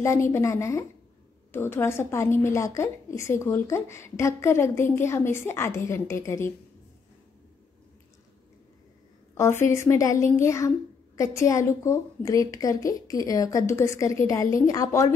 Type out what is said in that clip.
पतला नहीं बनाना है, तो थोड़ा सा पानी मिलाकर इसे घोलकर ढककर रख देंगे हम इसे आधे घंटे करीब। और फिर इसमें डाल लेंगे हम कच्चे आलू को ग्रेट करके कद्दूकस करके डाल लेंगे। आप और भी।